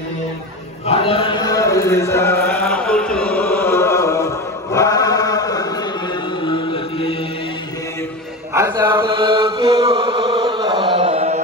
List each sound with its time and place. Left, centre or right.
0.8 s a sound: left
4.7 s chant: centre
6.4 s mantra: centre
8.5 s chant: centre